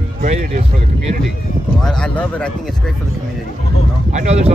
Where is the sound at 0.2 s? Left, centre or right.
Right.